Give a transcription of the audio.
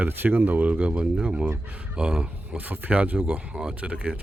그래서 직원들 월급은요, 뭐, 수피아주고, 저렇게.